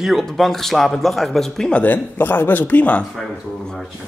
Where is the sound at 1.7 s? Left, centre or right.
Left.